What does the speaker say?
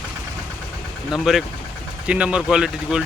Number 1, 3 number क्वालिटीची gold.